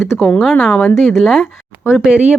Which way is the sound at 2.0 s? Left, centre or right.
Centre.